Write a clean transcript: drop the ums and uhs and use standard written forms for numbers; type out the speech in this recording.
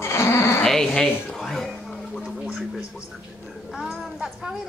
Hey, hey, quiet. What the watery bits, what's that bit there? That's probably